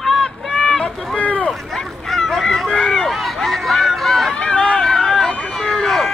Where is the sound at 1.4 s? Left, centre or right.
Centre.